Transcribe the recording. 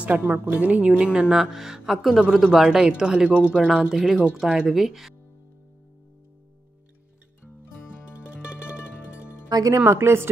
Start ಮಾಡ್ಕೊಂಡಿದ್ದೀನಿ. Evening ನನ್ನ ಅಕ್ಕಂದೊಬ್ರದ್ದು birthday ಇತ್ತು, ಅಲ್ಲಿಗೆ ಹೋಗಿ ಬರೋಣ ಅಂತ ಹೇಳಿ ಹೋಗ್ತಾ ಇದ್ದೀವಿ. ಹಾಗೆಯೇ ಮಕ್ಕಳೇ.